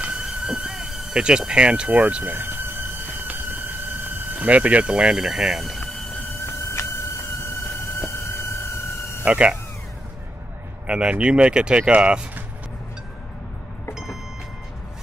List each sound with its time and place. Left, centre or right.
0.1 s speech: centre
2.3 s a sound: right
5.1 s speech: centre
7.3 s a sound: left
9.2 s speech: centre
10.9 s speech: centre